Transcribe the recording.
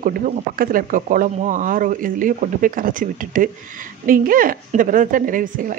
கொண்டு போய் உங்கள் பக்கத்தில் இருக்க குளமோ ஆறோ இதுலேயோ கொண்டு போய் கரைச்சி விட்டுட்டு நீங்கள் இந்த விரதத்தை நிறைவு செய்யலாம்.